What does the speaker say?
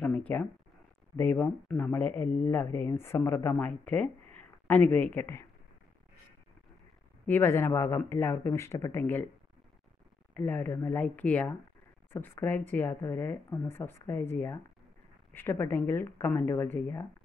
ശ്രമിക്കാം. ദൈവം നമ്മളെ എല്ലാവരെയും സമൃദ്ധമായിട്ട് അനുഗ്രഹിക്കട്ടെ. ഈ വചനഭാഗം എല്ലാവർക്കും ഇഷ്ടപ്പെട്ടെങ്കിൽ എല്ലാവരും ഒന്ന് ലൈക്ക് ചെയ്യുക. സബ്സ്ക്രൈബ് ചെയ്യാത്തവരെ ഒന്ന് സബ്സ്ക്രൈബ് ചെയ്യുക. ഇഷ്ടപ്പെട്ടെങ്കിൽ കമൻറ്റുകൾ ചെയ്യുക.